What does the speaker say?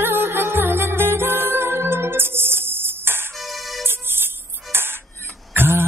கலந்துதான்.